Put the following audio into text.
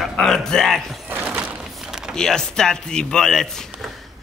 O tak. I ostatni bolec.